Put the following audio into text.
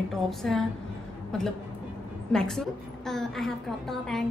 Tops हैं, मतलब maximum. I have crop top and.